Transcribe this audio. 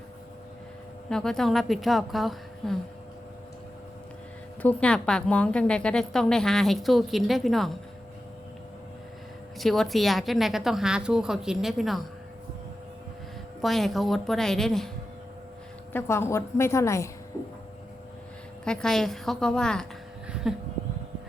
เราก็ต้องรับผิดชอบเขา ทุกข์ยากปากหมองจังใดก็ได้ต้องได้หาให้สู้กินได้พี่น้อง สิอดสิอยากจังใดก็ต้องหาสู้เขากินได้พี่น้อง ปล่อยให้เขาอดบ่ได้เด้เนี่ย เจ้าของอดไม่เท่าไหร่ ใครๆเขาก็ว่า